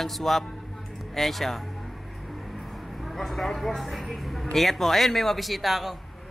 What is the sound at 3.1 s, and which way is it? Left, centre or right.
Speech, centre.